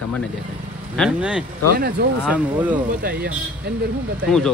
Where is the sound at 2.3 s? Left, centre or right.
Centre.